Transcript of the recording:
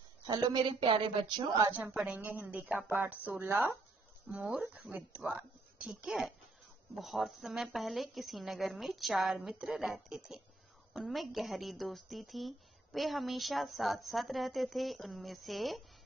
Hello मेरे प्यारे बच्चों, आज हम पढ़ेंगे हिंदी का पाठ 16, मूर्ख विद्वान। ठीक है। बहुत समय पहले किसी नगर में चार मित्र रहते थे। उनमें गहरी दोस्ती थी। वे हमेशा साथ साथ रहते थे। उनमें से